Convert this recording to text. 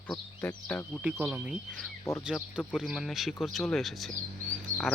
প্রত্যেকটা গুটি কলমেই পর্যাপ্ত পরিমাণে শিকড় চলে এসেছে। আর।